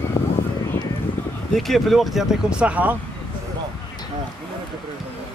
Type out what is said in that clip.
L'équipe الوقت يعطيكم الصحة.